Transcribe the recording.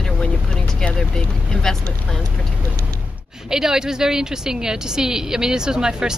When you're putting together big investment plans, particularly. You know, it was very interesting to see. I mean, this was my first